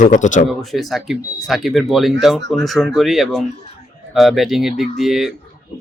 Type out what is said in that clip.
করতে চাও? আমি অবশ্যই সাকিবের বোলিংটা অনুসরণ করি এবং ব্যাটিংয়ের দিক দিয়ে।